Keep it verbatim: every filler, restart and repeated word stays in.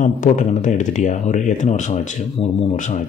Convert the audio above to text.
போட்ட கண்ணத்தை எடுத்துட்டியா, ஒரு எத்தனை வருஷம் ஆச்சு, மூணு மூணு வருஷம் ஆச்சு.